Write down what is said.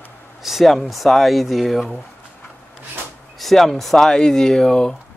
闪屎尿，闪屎尿。